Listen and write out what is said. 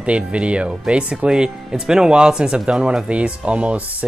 Update video. Basically, it's been a while since I've done one of these, almost